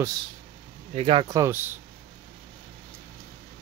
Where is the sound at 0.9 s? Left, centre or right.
Right.